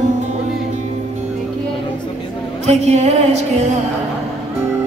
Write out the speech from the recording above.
Te quieres quedar.